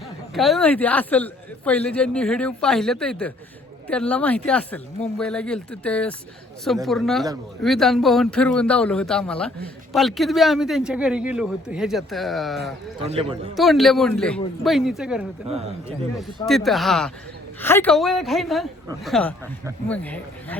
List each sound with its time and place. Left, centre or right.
0.3 s a man's voice: centre
13.1 s a man's voice: centre
13.6 s a man's voice: centre
15.4 s a man's voice: centre
16.5 s a man's voice: centre